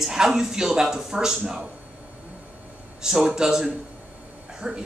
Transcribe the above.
How you feel about the first no, so it doesn't hurt you.